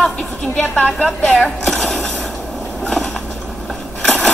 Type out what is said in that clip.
If you can get back up there.